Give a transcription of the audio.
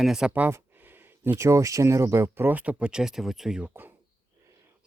Не сапав, нічого ще не робив, просто почистив оцю юку.